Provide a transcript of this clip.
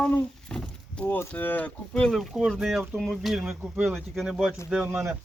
От, купили в кожний автомобіль, ми купили, тільки не бачу, де в мене.